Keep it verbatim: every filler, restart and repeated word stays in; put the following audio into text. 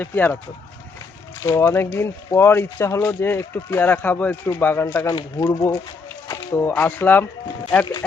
পেয়ারা। তো তো অনেকদিন পর ইচ্ছা হলো যে একটু পেয়ারা খাবো, একটু বাগান টাগান ঘুরবো, তো আসলাম। এক।